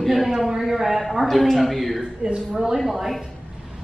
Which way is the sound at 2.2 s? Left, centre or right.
Right.